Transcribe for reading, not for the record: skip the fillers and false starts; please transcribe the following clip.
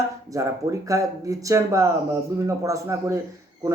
যারা পরীক্ষা দিচ্ছেন বা বিভিন্ন পড়াশোনা করে কোনো।